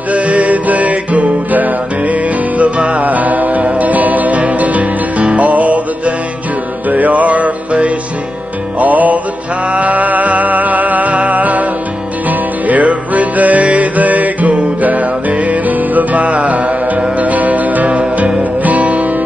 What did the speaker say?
Day they go down in the mine. All the danger they are facing all the time. Every day they go down in the mine.